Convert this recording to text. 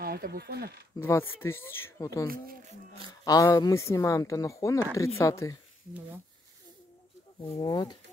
А, это был Honor? 20 тысяч. Вот он. А мы снимаем-то на Honor 30-й. Ну да. Вот.